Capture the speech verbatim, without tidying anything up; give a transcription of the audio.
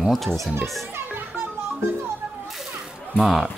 を挑戦です。まあ。